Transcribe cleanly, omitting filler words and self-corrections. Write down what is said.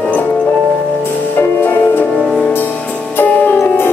(no speech)